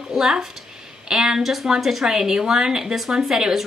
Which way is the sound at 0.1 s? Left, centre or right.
Centre.